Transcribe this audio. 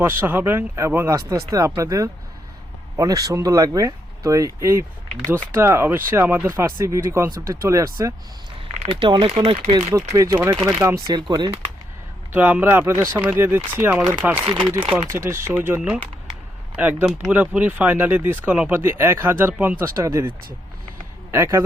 ফর্সা হবেন এবং আস্তে আস্তে আপনাদের অনেক সুন্দর লাগবে। তো এই জুসটা অবশ্যই আমাদের ফার্সি বিউটি কনসেপ্টে চলে আসছে। এটা অনেক অনেক ফেসবুক পেজে অনেক অনেক দাম সেল করে। তো আমরা আপনাদের সামনে দিয়ে দিচ্ছি আমাদের ফার্সি বিউটি কনসেপ্টের সৌজন্য একদম পুরোপুরি finally discount offer দিয়ে 1050 টাকা দিয়ে দিচ্ছি। 1000।